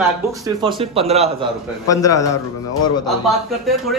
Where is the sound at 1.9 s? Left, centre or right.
Centre.